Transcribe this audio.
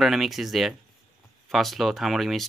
Thermodynamics is there. First law, thermodynamics.